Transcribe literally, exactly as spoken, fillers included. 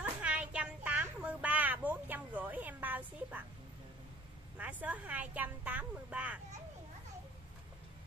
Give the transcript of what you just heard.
Hai trăm tám mươi ba, bốn trăm rưỡi em bao ship ạ. À. Mã số hai trăm tám mươi ba.